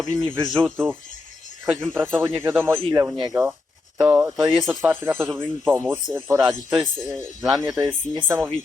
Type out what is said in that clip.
Mi wyrzutów, choćbym pracował nie wiadomo ile u niego, to jest otwarty na to, żeby mi pomóc, poradzić. Dla mnie to jest niesamowite.